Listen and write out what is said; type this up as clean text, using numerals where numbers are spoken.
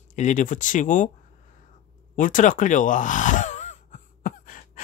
일일이 붙이고 울트라 클리어. 와.